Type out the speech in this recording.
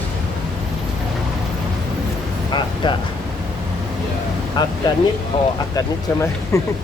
อากะ อากานิดออากานิดใช่ไหม